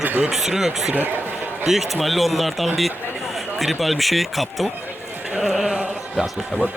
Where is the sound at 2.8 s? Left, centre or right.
Centre.